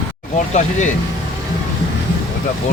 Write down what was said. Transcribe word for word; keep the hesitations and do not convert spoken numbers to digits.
গর্ত আছে যে, ওটা।